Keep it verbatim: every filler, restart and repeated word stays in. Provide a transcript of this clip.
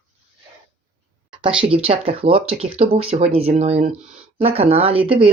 Так що, дівчатка, хлопчики, хто був сьогодні зі мною на каналі, дивився.